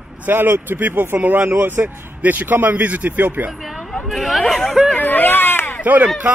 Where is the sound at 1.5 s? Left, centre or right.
Right.